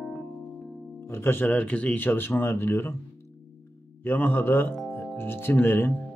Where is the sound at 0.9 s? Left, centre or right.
Left.